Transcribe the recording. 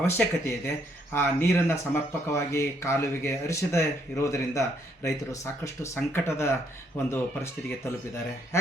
ಅವಶ್ಯಕತೆ ಇದೆ. ಆ ನೀರನ್ನು ಸಮರ್ಪಕವಾಗಿ ಕಾಲುವೆಗೆ ಹರಿಸದೇ ಇರುವುದರಿಂದ ರೈತರು ಸಾಕಷ್ಟು ಸಂಕಟದ ಒಂದು ಪರಿಸ್ಥಿತಿಗೆ ತಲುಪಿದ್ದಾರೆ.